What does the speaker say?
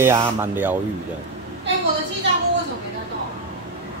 啊，蛮疗愈的。哎，我的气炸锅为什么没在动？